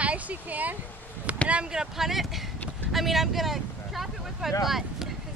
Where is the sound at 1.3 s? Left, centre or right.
Right.